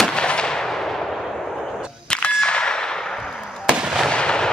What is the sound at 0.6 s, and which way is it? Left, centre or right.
Artillery fire, centre.